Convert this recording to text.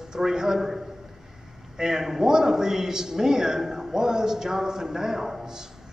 300. And one of these men was Jonathan Downes.